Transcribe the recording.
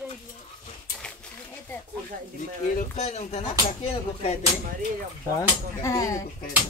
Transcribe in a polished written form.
Li k'iru qe numtajenaq, ka'ajwi' nokoqeete. Ha? Ka'ajwi' nokoqeete.